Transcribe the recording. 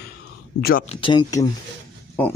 Drop the tank and oh.